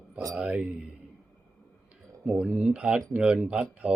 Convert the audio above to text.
ไป หมุนพัดเงินพัดท